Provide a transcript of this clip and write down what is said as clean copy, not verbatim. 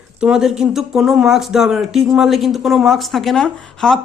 তোমাদের কিন্তু কোনো মার্কস দেওয়া হবে না। টিক মারলে কিন্তু কোনো মার্কস থাকে না, হাফ।